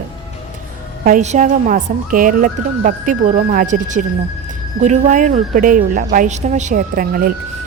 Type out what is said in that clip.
വൈശാഖമാസം കേരളത്തിലും ഭക്തിപൂർവ്വം ആചരിച്ചിരുന്നു. ഗുരുവായൂർ ഉൾപ്പെടെയുള്ള വൈഷ്ണവ ക്ഷേത്രങ്ങളിൽ.